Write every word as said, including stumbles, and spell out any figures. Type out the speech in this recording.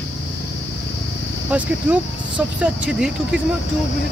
और इसकी ट्यूब सबसे अच्छी थी क्योंकि इसमें ट्यूब।